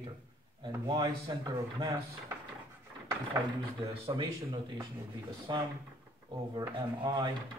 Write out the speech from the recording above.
And y center of mass, if I use the summation notation, would be the sum over mi.